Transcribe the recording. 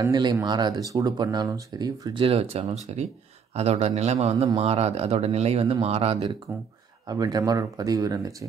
தன்னிலை மாறாது, சூடு பண்ணாலும் சரி ஃப்ரிட்ஜில் வச்சாலும் சரி அதோட நிலைமை வந்து மாறாது, அதோட நிலை வந்து மாறாது இருக்கும் அப்படின்ற மாதிரி ஒரு பதிவு இருந்துச்சு.